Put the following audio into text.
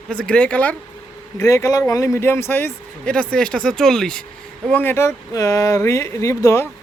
এটা হচ্ছে grey colour, grey colour, only medium size। এটা চেস্ট আছে 40 এবং এটার রিপ দেওয়া।